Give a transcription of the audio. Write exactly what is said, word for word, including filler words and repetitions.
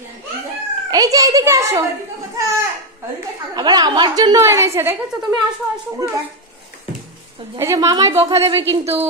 এই যে এইদিকে আসো, আবার আমার জন্য এনেছে, দেখেছো তুমি? আসো আসো, এই যে মামাই বকা দেবে কিন্তু।